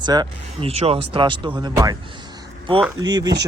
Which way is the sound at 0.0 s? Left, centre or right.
Centre.